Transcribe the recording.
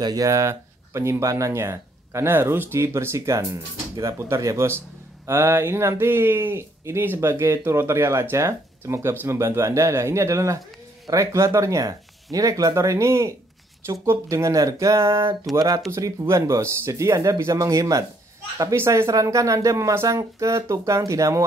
Daya penyimpanannya, karena harus dibersihkan. Kita putar ya bos. Ini nanti ini sebagai tutorial aja, semoga bisa membantu Anda. Nah, ini adalah regulatornya. Ini regulator ini cukup dengan harga 200 ribuan bos. Jadi Anda bisa menghemat. Tapi saya sarankan Anda memasang ke tukang dinamo.